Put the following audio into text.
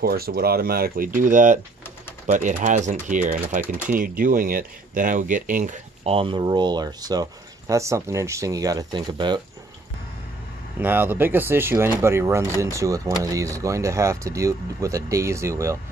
Course, it would automatically do that, but it hasn't here. And if I continue doing it, then I would get ink on the roller. So that's something interesting you got to think about. Now, the biggest issue anybody runs into with one of these is going to have to deal with a daisywheel.